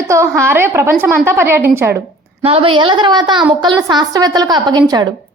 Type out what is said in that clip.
Harvey ప్రపంచమంతా పర్యటించాడు. 40 ఏళ్ల తర్వాత ఆ ముక్కలను శాస్త్రవేత్తలకు అప్పగించాడు.